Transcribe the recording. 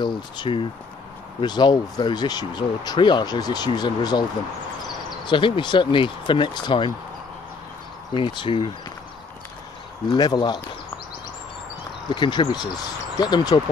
To resolve those issues or triage those issues and resolve them. So I think we certainly, for next time, we need to level up the contributors, get them to a